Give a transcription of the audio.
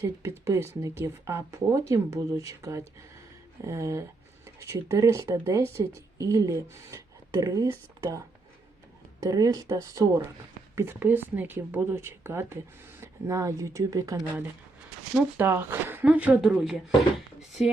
Підписників, а потім буду чекати 410 или 300 340 підписників буду чекати на YouTube каналі. Ну так, ну що, друзі, всім.